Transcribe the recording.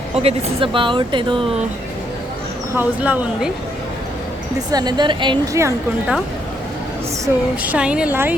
Okay, this is about ఏదో house లాగా ఉంది. This another entry అనుకుంటా. So shine a light.